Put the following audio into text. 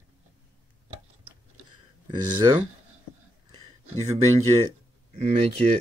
Zo. Die verbind je met je